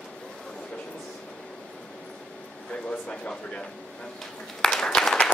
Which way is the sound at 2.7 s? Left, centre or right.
Left.